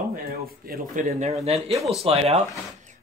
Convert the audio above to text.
And it'll fit in there, and then it will slide out.